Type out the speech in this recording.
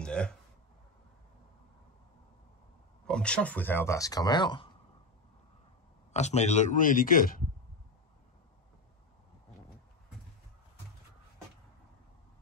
There. But I'm chuffed with how that's come out. That's made it look really good.